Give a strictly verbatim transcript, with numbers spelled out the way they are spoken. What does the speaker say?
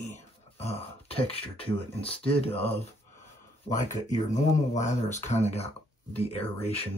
Uh, texture to it instead of like a, your normal lather has kind of got the aeration.